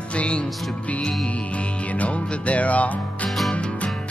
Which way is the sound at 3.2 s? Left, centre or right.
Centre.